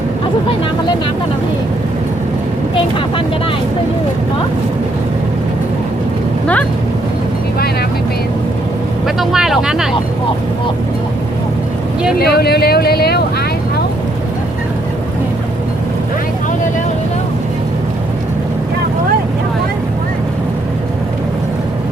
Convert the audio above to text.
เอาชุดว่ายน้ำมาเล่นน้ำกันนะพี่กางเกงขาสั้นก็ได้เสื้อยืดเนาะนะ มีว่ายน้ำไม่เป็น ไม่ต้องว่ายหรอกงั้นน่ะยืนอยู่ เร็วเร็วเร็วเร็วเร็วอายเขาอายเขาเร็วเร็วเร็วเร็ว อยากเว้ยอยากเว้ย.